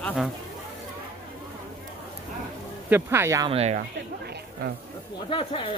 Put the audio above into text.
嗯，这怕鸭吗？那个？嗯。我这菜。